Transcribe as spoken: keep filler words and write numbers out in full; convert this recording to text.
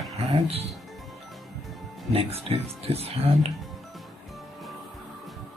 Hands. Next is this hand.